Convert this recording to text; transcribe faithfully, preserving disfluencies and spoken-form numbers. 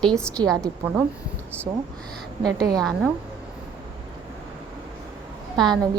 Tasty ಆದಿಪ್ಪುಂಡು. So ನೆಟೆ ಯಾನ್ PAN.